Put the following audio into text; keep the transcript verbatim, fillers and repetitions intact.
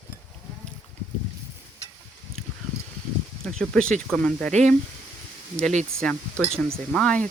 Так що пишіть в коментарі, діліться, хто чим займається.